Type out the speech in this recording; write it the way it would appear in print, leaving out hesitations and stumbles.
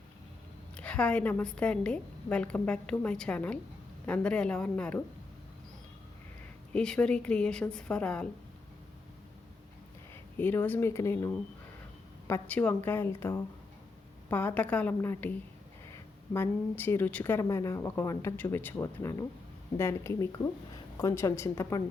Hi, నమస్తే అండి. Welcome back to my channel. అందరూ ఎలా ఉన్నారు? Eshwari creations for all. ఈరోజు మీకు నేను పచ్చి వంకాయలతో పాతకాలం నాటి మంచి రుచికరమైన ఒక వంటను చూపించబోతున్నాను. దానికి మీకు కొంచెం చింతపండు.